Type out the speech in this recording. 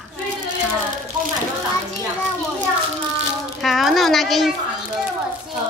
所以这个月的空盘都长得一样。好，那我拿给你。